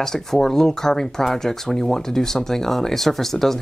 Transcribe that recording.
For little carving projects when you want to do something on a surface that doesn't